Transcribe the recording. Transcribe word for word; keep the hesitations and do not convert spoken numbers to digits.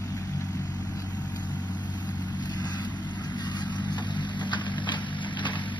(no speech)